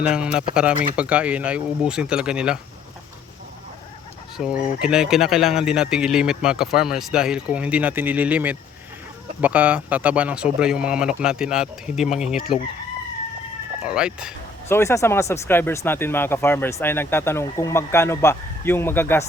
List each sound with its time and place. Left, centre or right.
0.0 s speech: centre
4.4 s speech: centre
13.8 s speech: centre
14.7 s speech: centre